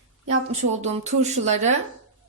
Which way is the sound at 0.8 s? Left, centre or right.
Centre.